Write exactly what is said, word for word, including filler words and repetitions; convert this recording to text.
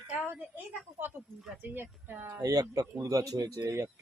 এই দেখো কত ফুল গাছ, এই একটা এই একটা কুল গাছ হয়েছে, এই একটা।